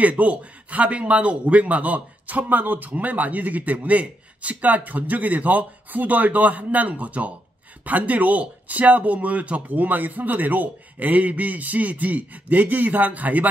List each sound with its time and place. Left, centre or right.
0.0 s speech: right